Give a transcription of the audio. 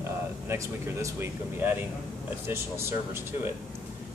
Next week or this week, going to be adding additional servers to it.